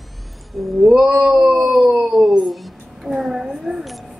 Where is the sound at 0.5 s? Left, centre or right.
Centre.